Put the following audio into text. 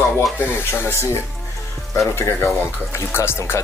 I walked in here trying to see it. I don't think I got one cut. You custom cut.